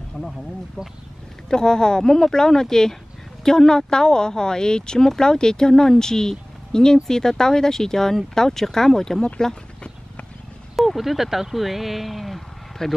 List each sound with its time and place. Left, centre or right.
0.2 s speech: left
10.8 s speech: centre